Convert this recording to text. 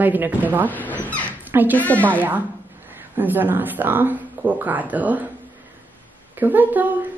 Mai vine câteva. Aici este baia, în zona asta, cu o cadă, chiuvetă.